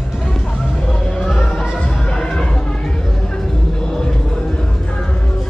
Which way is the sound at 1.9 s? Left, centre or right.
Centre.